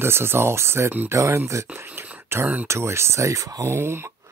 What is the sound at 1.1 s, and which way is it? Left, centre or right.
Speech, right.